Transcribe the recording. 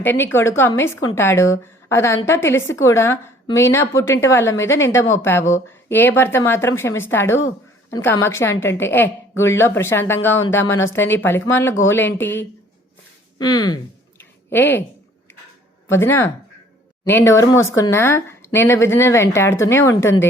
నీ కొడుకు అమ్మేసుకుంటాడు. అదంతా తెలిసి కూడా మీనా పుట్టింటి వాళ్ళ మీద నింద మోపావు. ఏ భర్త మాత్రం క్షమిస్తాడు అని కామాక్షి అంటుంటే, ఏ గుళ్ళో ప్రశాంతంగా ఉందామని వస్తే నీ పలికిమాల గోలేంటి? ఏ వదినా, నేను నోరు మూసుకున్నా నేను విధిని వెంటాడుతూనే ఉంటుంది.